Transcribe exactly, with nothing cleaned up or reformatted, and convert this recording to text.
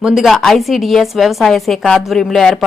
ముందుగా ఐసీడీఎస్ వ్యవసాయ శాఖ ఆధ్వర్యంలో ఏర్పాటు.